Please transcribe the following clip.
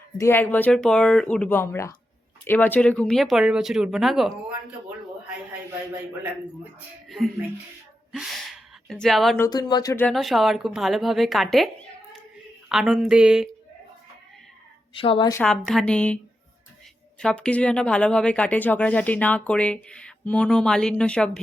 দিয়ে এক বছর পর উঠবো আমরা। এবছরে ঘুমিয়ে পরের বছর উঠবো না গো? ভগবানকে বলবো high hi bye bye বলে আমি ঘুমাচ্ছি, গুড নাইট। যে আবার নতুন বছর যেন সবার খুব ভালোভাবে কাটে, আনন্দে, সবার সাবধানে, সব কিছু যেন ভালোভাবে কাটে, ঝগড়াঝাটি না করে, মনোমালিন্য সব।